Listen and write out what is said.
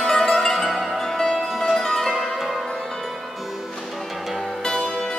(no speech)